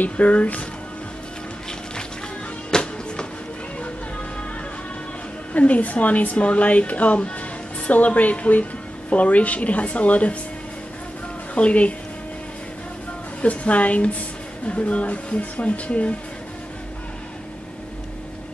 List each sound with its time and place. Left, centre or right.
0.0 s speech: left
2.7 s music: left
5.5 s speech: left
11.5 s speech: left
13.4 s speech: left